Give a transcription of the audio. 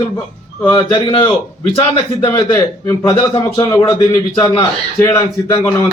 జరిగినాయో విచారణకు సిద్ధమైతే మేము ప్రజల సమక్షంలో కూడా దీన్ని విచారణ చేయడానికి సిద్ధంగా ఉన్నామని.